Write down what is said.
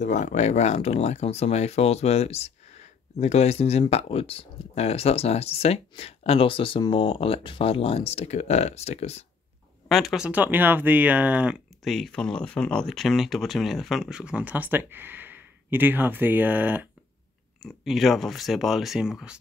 The right way around, unlike on some A4s where the glazing's in backwards. So that's nice to see. And also some more electrified line stickers. Right across the top you have the funnel at the front, or the chimney, double chimney at the front, which looks fantastic. You do have obviously a boiler seam across